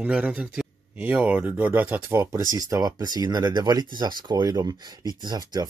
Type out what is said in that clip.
Där de tänkte jag. Ja, du har tagit var på det sista av apelsinerna. Det var lite saft kvar i dem, lite saft.